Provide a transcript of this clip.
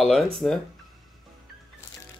Falantes, né?